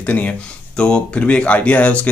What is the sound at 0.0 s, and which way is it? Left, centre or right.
Speech, left.